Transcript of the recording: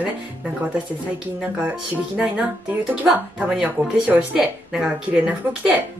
ね、なんか私たち最近なんか刺激ないなっていう時は、たまにはこう化粧して、なんか綺麗な服着て。